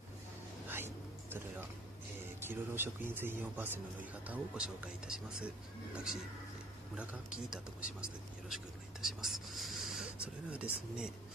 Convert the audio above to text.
はい、それでは、キロロ職員専用バスの乗り方をご紹介いたします。私、村川キータと申します。よろしくお願いいたします。それではですね、